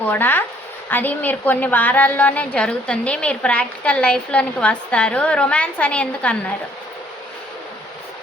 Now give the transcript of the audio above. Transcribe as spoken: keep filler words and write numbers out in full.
కూడా అది మీరు కొన్ని వారాల్లోనే జరుగుతుంది. మీరు ప్రాక్టికల్ లైఫ్లోనికి వస్తారు. రొమాన్స్ అని ఎందుకు అన్నారు?